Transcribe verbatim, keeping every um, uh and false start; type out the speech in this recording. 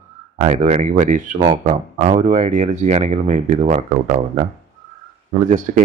ആ ഇത് വേണമെങ്കിൽ പരീക്ഷിച്ച് നോക്കാം, ആ ഒരു ഐഡിയയിൽ ചെയ്യുകയാണെങ്കിൽ മേ ബി ഇത് വർക്കൗട്ട് ആവില്ല. നിങ്ങൾ ജസ്റ്റ്.